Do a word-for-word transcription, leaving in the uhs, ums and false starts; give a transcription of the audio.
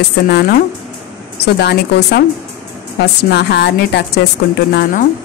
చేస్తున్నాను. సో దానికోసం ఫస్ట్ నా హెయిర్ని టక్ చేసుకుంటున్నాను.